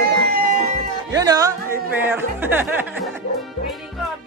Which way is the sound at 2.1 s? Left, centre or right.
Centre.